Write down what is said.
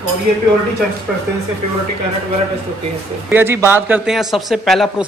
और ये purity test करते हैं, इससे प्योरिटी कैरेट वगैरह टेस्ट होती है इससे। भैया जी बात करते हैं सबसे पहला प्रोसेस।